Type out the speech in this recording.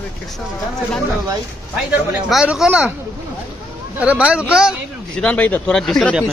भाई रुको ना, अरे भाई रुको। सिद्धांत भाई इधर थोड़ा डिस्टेंस।